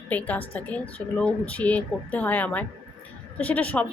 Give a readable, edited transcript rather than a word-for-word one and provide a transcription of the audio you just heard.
কাজ থাকে, সেগুলোও গুছিয়ে করতে হয় আমায়। তো সেটা সব।